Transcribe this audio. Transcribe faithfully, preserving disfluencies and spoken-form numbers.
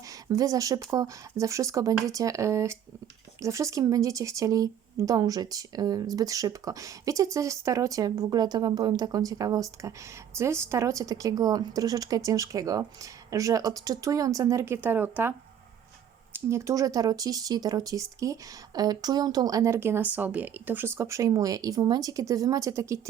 Wy za szybko, za wszystko będziecie, za wszystkim będziecie chcieli dążyć zbyt szybko. Wiecie, co jest w tarocie? W ogóle to Wam powiem taką ciekawostkę. Co jest w tarocie takiego troszeczkę ciężkiego, że odczytując energię tarota, niektórzy tarociści i tarocistki czują tą energię na sobie i to wszystko przejmuje. I w momencie, kiedy wy macie taki